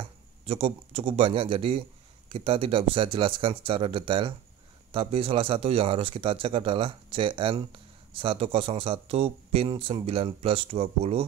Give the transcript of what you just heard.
Cukup banyak, jadi kita tidak bisa jelaskan secara detail. Tapi salah satu yang harus kita cek adalah CN101 pin 1920.